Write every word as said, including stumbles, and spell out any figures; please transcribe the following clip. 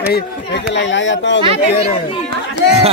Es que la Gladia todo nos quiere.